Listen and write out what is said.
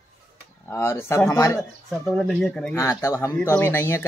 और सब हमारे सर तो बोले नहीं करेंगे। हाँ, तब हम तो अभी नहीं है।